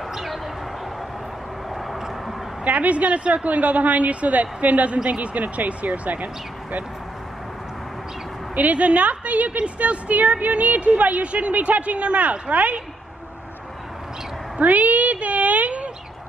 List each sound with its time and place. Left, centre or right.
0.1 s a sound: centre
2.6 s a woman's voice: right
8.5 s a woman's voice: right
14.6 s speech: right